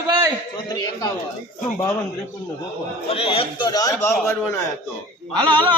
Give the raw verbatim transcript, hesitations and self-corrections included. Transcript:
ભાઈ. બાવન ત્રેપન ને ચોપન. અરે એક તો ડાળ ભાવ કાઢવાના હતો. હાલો હાલો.